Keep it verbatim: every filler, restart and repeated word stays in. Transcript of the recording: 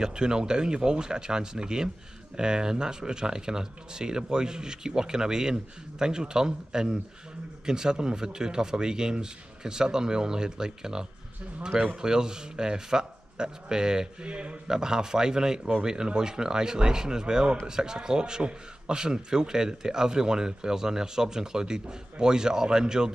You're two nil down, you've always got a chance in the game. Uh, and that's what we're trying to kind of say to the boys. You just keep working away and things will turn. And considering we've had two tough away games, considering we only had like kind of twelve players uh, fit, that's uh, about half five a night. We're waiting on the boys coming out of isolation as well, about six o'clock. So listen, full credit to every one of the players in there, subs included, boys that are injured.